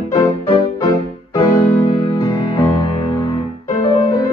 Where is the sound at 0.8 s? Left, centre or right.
Centre.